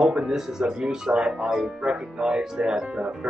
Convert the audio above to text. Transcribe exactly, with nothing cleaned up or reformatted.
Hoping this is of use. I, I recognize that uh,